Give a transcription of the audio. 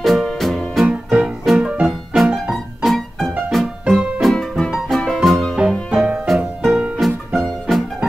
(no speech)